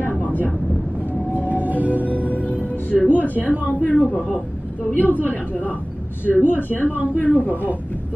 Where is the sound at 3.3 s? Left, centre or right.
Right.